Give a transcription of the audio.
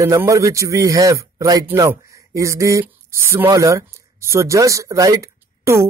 The number which we have right now is the smaller. So just write 2.